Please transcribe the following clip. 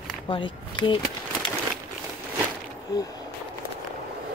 Pwan ikkei.